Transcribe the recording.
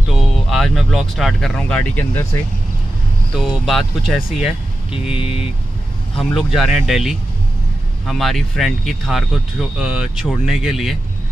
तो आज मैं ब्लॉग स्टार्ट कर रहा हूँ गाड़ी के अंदर से। तो बात कुछ ऐसी है कि हम लोग जा रहे हैं दिल्ली हमारी फ्रेंड की थार को छोड़ने के लिए।